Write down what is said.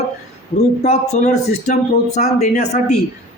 Rooftop solar system प्रोत्साहन देण्यासाठी.